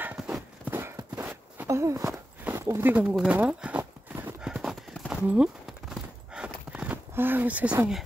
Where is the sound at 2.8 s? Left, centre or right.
Right.